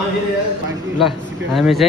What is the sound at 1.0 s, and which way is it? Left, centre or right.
Speech, centre.